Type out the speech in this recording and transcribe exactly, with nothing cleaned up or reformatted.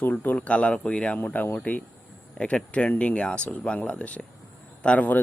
চুল টুল কালার কইরা মোটামুটি একটা ট্রেন্ডিংয়ে আসোস বাংলাদেশে। তারপরে।